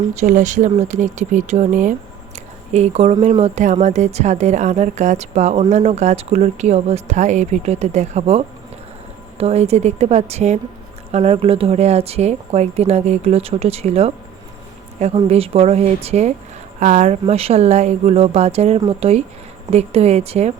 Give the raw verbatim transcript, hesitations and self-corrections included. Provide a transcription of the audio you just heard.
চলে আসলাম নতুন একটি ভিডিও নিয়ে। এই গরমের মধ্যে আমাদের ছাদের আনার গাছ বা অন্যান্য গাছগুলোর কি অবস্থা এই ভিডিওতে দেখাবো। তো এই যে দেখতে পাচ্ছেন আনারগুলো ধরে আছে, কয়েকদিন আগে এগুলো ছোট ছিল, এখন বেশ বড় হয়েছে। আর মাশাআল্লাহ এগুলো বাজারের মতোই দেখতে হয়েছে।